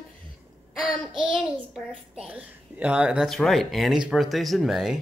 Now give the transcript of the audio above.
Annie's birthday. That's right. Annie's birthday's in May.